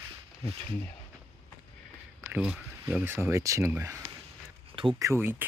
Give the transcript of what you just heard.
좋네요. 그리고 여기서 외치는 거야. 도쿄.